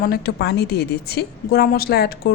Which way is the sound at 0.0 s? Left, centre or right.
Left.